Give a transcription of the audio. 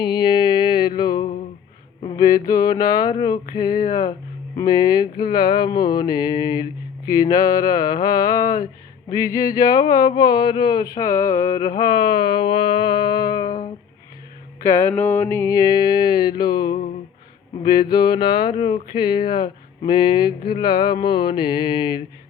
নিয়ে এলো বেদনার খেয়া মেঘলা মনের কিনারায় ভিজে যাওয়া বরষার হাওয়া? কেন নিয়ে এলো বেদনার খেয়া মেঘলা মনের?